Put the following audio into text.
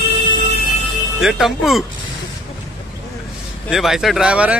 ये टम्पू, ये भाई साहब ड्राइवर हैं।